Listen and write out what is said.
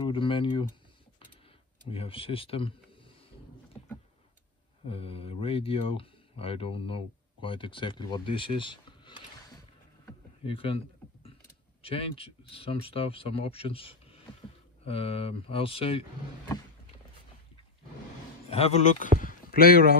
Through the menu we have system, radio. I don't know quite exactly what this is. You can change some stuff, some options. I'll say have a look, play around.